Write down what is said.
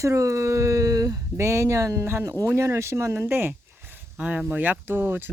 고추를 매년 한 5년을 심었는데 뭐 약도.